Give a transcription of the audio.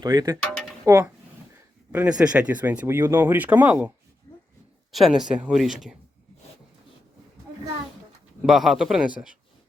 Стоїти. О! Принеси ще ті свинці, бо їй одного горішка мало. Ще неси горішки. Багато. Багато принесеш.